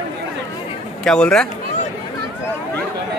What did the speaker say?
क्या बोल रहा है?